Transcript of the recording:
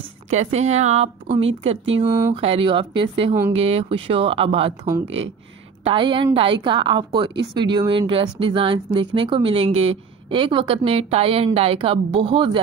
कैसे हैं आप? उम्मीद करती हूँ खैर आफियत से होंगे, खुशो आबाद होंगे। Tie and die का आपको इस वीडियो में ड्रेस डिज़ाइन देखने को मिलेंगे। एक वक्त में tie and die का बहुत।